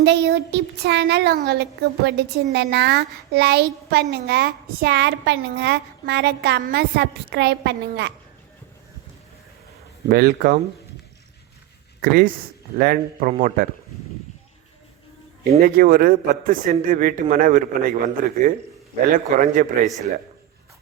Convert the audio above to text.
இந்த YouTube channel உங்களுக்கு பிடிச்சிருந்தனா like பண்ணுங்கள், ஷேர் பண்ணுங்கள், மறக்காமல் சப்ஸ்கிரைப் பண்ணுங்கள். Welcome Chris land promoter. இன்றைக்கி ஒரு 10 சென்ட் வீட்டு மனை விற்பனைக்கு வந்திருக்கு, விலை குறைஞ்ச ப்ரைஸில்.